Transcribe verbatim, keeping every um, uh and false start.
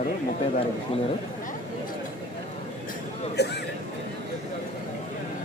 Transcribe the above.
ముప్పై తారీఖు సీనియర్.